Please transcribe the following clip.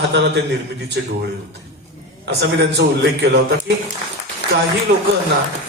हाताला त्या निर्मितीचे डोळे होते, असा मी त्यांचा उल्लेख केला होता की काही लोकांना.